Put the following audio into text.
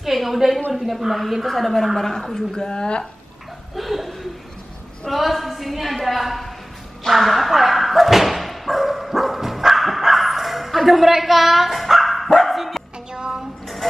Kayak ya udah ini mau dipindah-pindahin, terus ada barang-barang aku juga. Terus di sini ada apa ya? Ada mereka. Di sini. Annyeong.